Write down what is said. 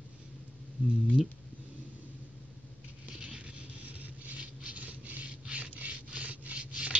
Nope.